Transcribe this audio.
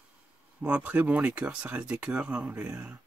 Bon, après, bon, les cœurs, ça reste des cœurs. Hein,